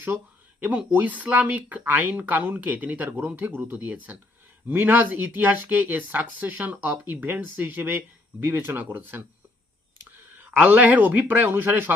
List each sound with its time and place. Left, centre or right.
0.9 s speech: right
10.4 s speech: right